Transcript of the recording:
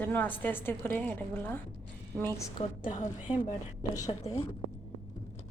জন্য আস্তে আস্তে করে এটাগুলা মিক্স করতে হবে ব্যাটারটার সাথে।